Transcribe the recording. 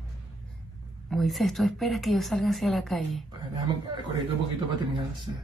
Moisés, ¿tú esperas que yo salga hacia la calle? Déjame correr un poquito para terminar de hacer.